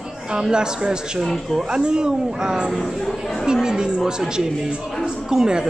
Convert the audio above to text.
Last question ko, ano yung hiniling mo sa GMA kung meron?